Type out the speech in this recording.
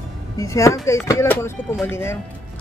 Dice, ah, ok, es que yo la conozco como el dinero.